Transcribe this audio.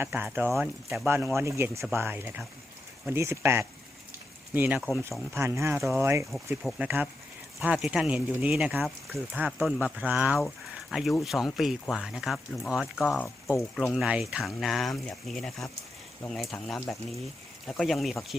อากาศร้อนแต่บ้านลุงอ๊อดนี่เย็นสบายนะครับ วันที่ 18 มีนาคม 2566 นะครับ ภาพที่ท่านเห็นอยู่นี้นะครับ คือภาพต้นมะพร้าวอายุ 2 ปีกว่านะครับลุงออสก็ปลูกลงในถังน้ำแบบนี้นะครับ ลงในถังน้ำแบบนี้ แล้วก็ยังมีผักชี